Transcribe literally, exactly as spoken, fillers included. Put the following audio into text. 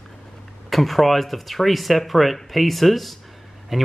Comprised of three separate pieces, and